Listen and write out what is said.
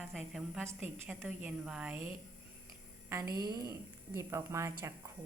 ใส่ถุงพลาสติกแช่ตู้เย็นไว้ อันนี้หยิบออกมาจากข